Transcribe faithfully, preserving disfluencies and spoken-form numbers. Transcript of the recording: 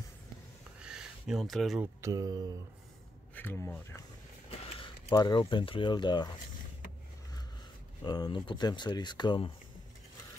Mi-au întrerupt uh, filmarea. Pare rău pentru el, dar uh, nu putem să riscăm.